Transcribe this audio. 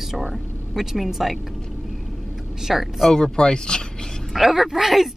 Store, which means like shirts. Overpriced. Overpriced.